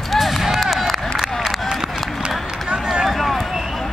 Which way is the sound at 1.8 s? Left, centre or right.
Right.